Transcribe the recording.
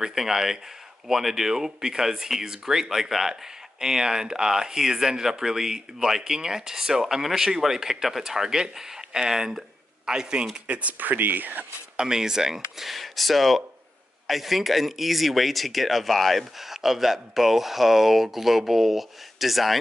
Everything I want to do because he's great like that. And he has ended up really liking it. So I'm going to show you what I picked up at Target, and I think it's pretty amazing. So I think an easy way to get a vibe of that boho global design.